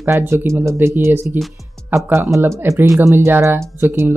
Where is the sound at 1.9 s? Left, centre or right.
Right.